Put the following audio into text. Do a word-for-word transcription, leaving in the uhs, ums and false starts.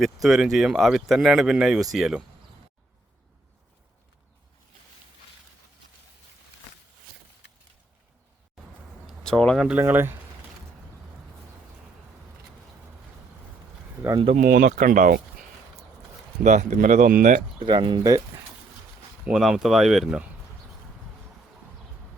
വിത്ത് വരും ചെയ്യും. ആ വിത്ത് തന്നെയാണ് പിന്നെ യൂസ് ചെയ്യലും. ചോളം കണ്ടില്ല നിങ്ങൾ? രണ്ടും മൂന്നൊക്കെ ഉണ്ടാവും. ഇതാ ഇതിന്മേലത് ഒന്ന്, രണ്ട്, മൂന്നാമത്തതായി വരുന്നു.